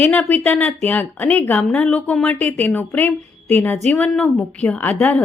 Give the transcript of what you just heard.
તેના પિતાના ત્યાગ અને ગામના લોકો માટે તેનો પ્રેમ તેના જીવનનો મુખ્ય આધાર.